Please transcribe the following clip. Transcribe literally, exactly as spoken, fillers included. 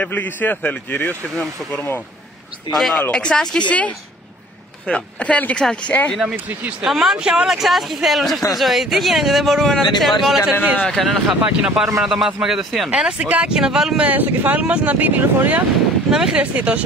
Ευλυγισία θέλει κυρίως και δύναμη στο κορμό. Και Ανάλογα. Εξάσκηση. Θέλει. Θέλει και εξάσκηση. Ε. Δύναμη ψυχής θέλει. Αμάν πια όλα εξάσκηση θέλουν σε αυτή τη ζωή. Τι γίνεται, δεν μπορούμε να τα ξέρουμε Δεν υπάρχει όλα εξ αρχής. κανένα, κανένα χαπάκι να πάρουμε να τα μάθουμε κατευθείαν; Ένα στικάκι να βάλουμε στο κεφάλι μας, να μπει η πληροφορία, να μην χρειαστεί τόσο.